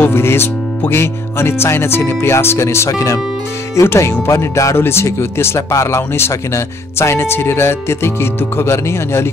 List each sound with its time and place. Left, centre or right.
0.0 s speech: left